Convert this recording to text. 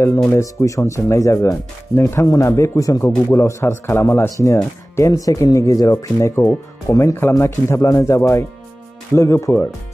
Knowledge question सोंनाय जागोन। नोंथांमोना बे कुइसनखौ गुगोलाव सार्च खालामालासिनो 10 सेकेन्डनि गेजेराव फिननायखौ कमेन्ट खालामना खिन्थाब्लानो जाबाय। लोगोफोर।